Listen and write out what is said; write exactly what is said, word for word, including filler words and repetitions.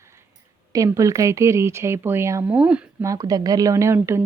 టెంపుల్కి అయితే రీచ్ అయిపోయాము. మాకు దగ్గరలోనే ఉంటుంది.